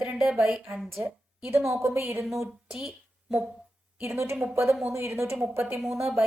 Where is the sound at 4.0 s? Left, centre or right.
Right.